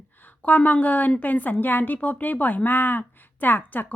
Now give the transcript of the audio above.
ความบังเอิญเป็นสัญญาณที่พบได้บ่อยมากจากจัก